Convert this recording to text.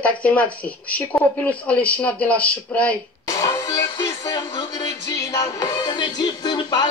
Taxi Maxi. Și copilul s-a leșinat de la șiprai. Am plătit să-mi duc regina în Egipt, în